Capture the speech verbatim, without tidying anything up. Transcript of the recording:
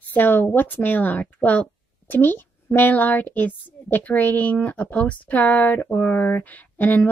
So what's mail art? Well, to me, mail art is decorating a postcard or an envelope.